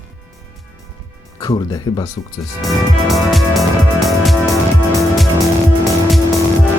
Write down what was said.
Kurde, chyba sukces.